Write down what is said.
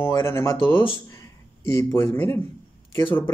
eran nematodos. Y pues miren, qué sorpresa.